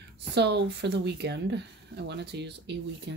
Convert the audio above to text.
So for the weekend, I wanted to use a weekend.